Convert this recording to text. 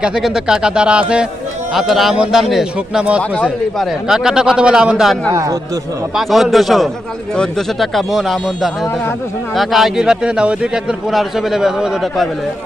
কাছে কিন্তু কাকা দ্বারা আছে আপনার আমন ধান নিয়ে শুকনা মত মছে। কাকাটা কত বলে আমন ধান? 1400। 1400 টাকা মন আমন ধান। এই দেখুন। কাকা আগির পারতেছে না, ওইদিকে একদম 1500 বেলে, ওটা কয় বেলে।